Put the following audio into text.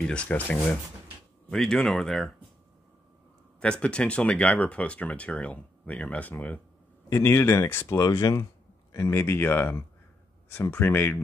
Be disgusting with. What are you doing over there? That's potential MacGyver poster material that you're messing with. It needed an explosion and maybe some pre-made.